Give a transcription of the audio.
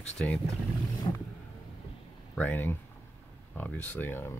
16th. Raining. Obviously, I'm